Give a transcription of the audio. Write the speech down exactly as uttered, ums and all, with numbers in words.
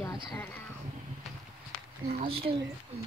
Got that now. Now let's do it.